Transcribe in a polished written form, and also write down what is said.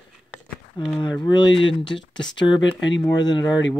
I really didn't disturb it any more than it already